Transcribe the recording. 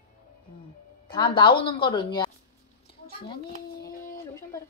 다음 나오는 걸 은유야. 지안이 로션 바르.